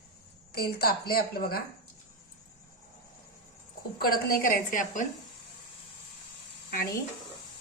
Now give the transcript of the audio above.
तेल तापले आपलं बघा. खूप कडक नाही करायचे आपण. आणि